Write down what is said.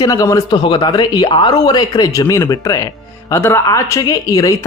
ಗಮನಿಸ್ತಾ ಹೋಗೋದಾದ್ರೆ ಈ 6.5 ಎಕರೆ ಜಮೀನು ಬಿಟ್ರೆ ಅದರ ಆಚೆಗೆ ಈ ರೈತ.